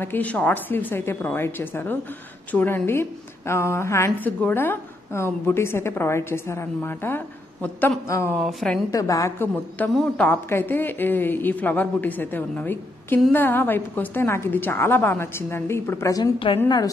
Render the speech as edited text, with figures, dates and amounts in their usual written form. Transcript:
మనకి short sleeves అయితే provide చేశారు చూడండి. హ్యాండ్స్ కూడా బుటీస్ అయితే ప్రొవైడ్ చేశారనమాట. మొత్తం ఫ్రంట్ బ్యాక్ మొత్తము టాప్కి అయితే ఈ ఫ్లవర్ బుటీస్ అయితే ఉన్నవి. కింద వైపుకి వస్తే నాకు ఇది చాలా బాగా నచ్చిందండి. ఇప్పుడు ప్రజెంట్ ట్రెండ్ నడుస్తుంది.